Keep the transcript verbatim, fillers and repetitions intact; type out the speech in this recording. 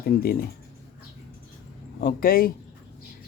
Din eh. Okay.